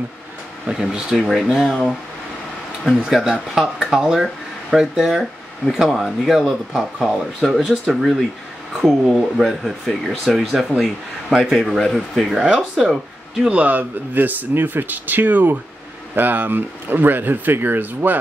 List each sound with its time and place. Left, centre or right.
0.7 s speech: centre
2.8 s speech: centre
13.4 s speech: right